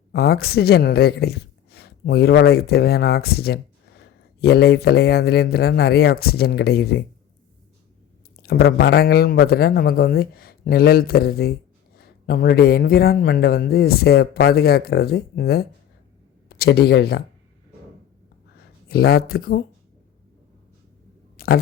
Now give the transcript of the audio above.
Oxygen நிறைய கிடைக்குது. உயிர் வாழ தேவையான ஆக்சிஜன், இலை தழை அதுலேருந்துலாம் நிறைய ஆக்சிஜன் கிடைக்குது. அப்புறம் மரங்கள்னு பார்த்துட்டா நமக்கு வந்து நிழல் தருது. நம்மளுடைய என்விரான்மெண்ட்டை வந்து பாதுகாக்கிறது இந்த செடிகள் தான். எல்லாத்துக்கும்.